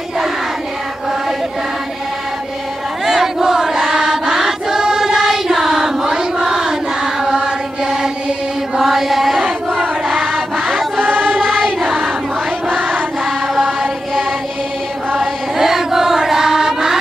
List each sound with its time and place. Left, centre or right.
3.1 s choir: centre
5.5 s child singing: centre
8.8 s chant: centre
9.4 s a sound: centre
10.2 s a sound: centre
11.4 s choir: centre
15.1 s chant: centre